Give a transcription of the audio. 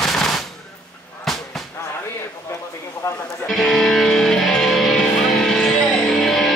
Nah, ini bikin vokal aja.